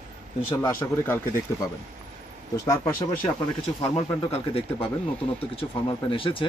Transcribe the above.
ইনশাল্লাহ আশা করি কালকে দেখতে পাবেন। তো তার পাশাপাশি আপনারা কিছু ফর্মাল প্যান্টও কালকে দেখতে পাবেন, নতুনত্ব কিছু ফর্মাল প্যান্ট এসেছে।